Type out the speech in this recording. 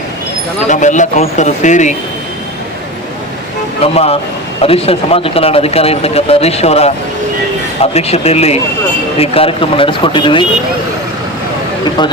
ನಮ್ಮೆಲ್ಲ ಕೌನ್ಸಿಲರ್ ಸೇರಿ ನಮ್ಮ ಹರೀಶ್, ಸಮಾಜ ಕಲ್ಯಾಣ ಅಧಿಕಾರಿ ಇರ್ತಕ್ಕಂಥ ಹರೀಶ್ ಅವರ ಅಧ್ಯಕ್ಷತೆಯಲ್ಲಿ ಈ ಕಾರ್ಯಕ್ರಮ ನಡೆಸ್ಕೊಟ್ಟಿದ್ದೀವಿ. ಈ.